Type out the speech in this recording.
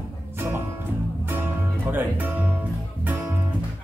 Sama. Okei.